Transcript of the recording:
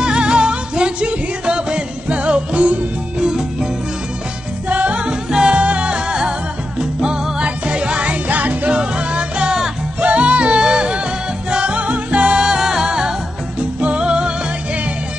Can't you hear the wind blow? Ooh, ooh, ooh. Stone love. Oh, I tell you I ain't got no other. Oh, stone love. Oh, yeah.